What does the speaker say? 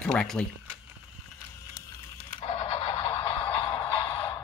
Correctly.